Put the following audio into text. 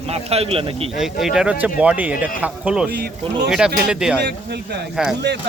মাথা এগুলা নাকি? এইটার হচ্ছে বডি, এটা খোলস, এটা ফেলে দেওয়া হয়। হ্যাঁ।